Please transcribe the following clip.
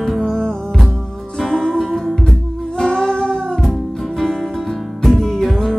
Don't hurt me. Be the